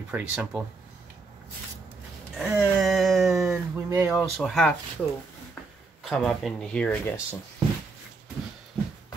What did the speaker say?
Pretty simple. And we may also have to come up into here, I guess, and